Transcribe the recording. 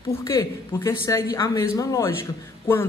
Por quê? Porque segue a mesma lógica. Quando